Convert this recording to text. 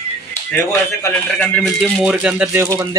देखो ऐसे कैलेंडर के अंदर मिलती है, मोर के अंदर देखो बंदे।